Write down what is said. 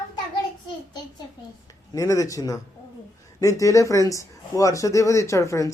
నేనే తెచ్చిందా? నేను తేలే ఫ్రెండ్స్, ఓ హర్షదేవ తెచ్చాడు ఫ్రెండ్స్.